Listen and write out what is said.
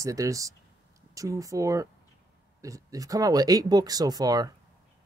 That there's 2, 4. They've come out with 8 books so far.